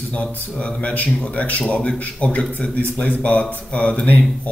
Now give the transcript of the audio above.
Is not the matching of the actual objects at this place, but the name.